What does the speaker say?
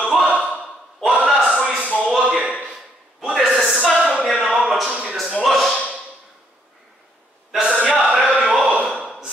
God od nas koji smo ovdje bude se svakodnevno moglo čuti da smo loši, da sam ja prevario ovog,